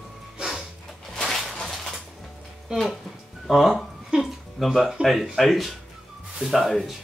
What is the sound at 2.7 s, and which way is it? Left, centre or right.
Speech, centre.